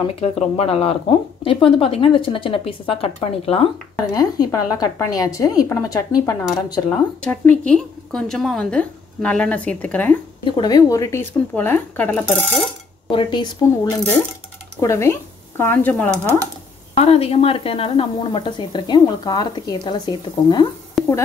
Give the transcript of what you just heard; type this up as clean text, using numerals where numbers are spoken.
சமைக்கிறதுக்கு ரொம்ப நல்லாயிருக்கும். இப்போ வந்து பார்த்திங்கன்னா இந்த சின்ன சின்ன பீசஸாக கட் பண்ணிக்கலாம். பாருங்க, இப்போ நல்லா கட் பண்ணியாச்சு. இப்போ நம்ம சட்னி பண்ண ஆரம்பிச்சிடலாம். சட்னிக்கு கொஞ்சமாக வந்து நல்லெண்ணெய் சேர்த்துக்கிறேன். இது கூடவே 1 டீஸ்பூன் போல் கடலைப்பருப்பு, 1 டீஸ்பூன் உளுந்து, கூடவே காஞ்ச மிளகா. காரம் அதிகமாக இருக்கிறதுனால நான் 3 மட்டும் சேர்த்துருக்கேன். உங்களுக்கு காரத்துக்கு ஏற்றால சேர்த்துக்கோங்க. கூட